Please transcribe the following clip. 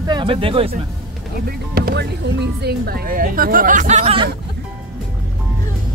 Amit देखो इसमें। Able to know only whom he's saying bye. I know, I saw that.